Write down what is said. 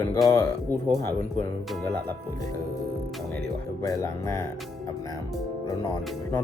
ก็กูโทรหาเพื่อนๆเพื่อนๆก็หลับหลับเลยเออทำไงดีวะจะไปล้างหน้าอาบน้ำแล้วนอนดีไหมนอน